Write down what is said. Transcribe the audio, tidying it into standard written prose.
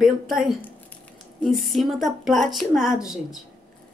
Pelo tá em cima, tá platinado, gente.